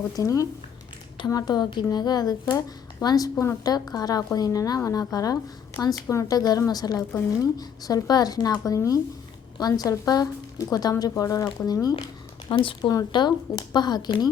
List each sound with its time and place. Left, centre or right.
0.2 s speech: centre